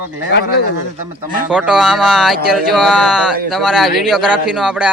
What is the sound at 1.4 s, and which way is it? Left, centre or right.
Speech, centre.